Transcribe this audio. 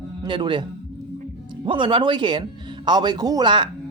เนี่ยดูดิ พ่อเงินวัดห้วยเขน เอาไปคู่ละ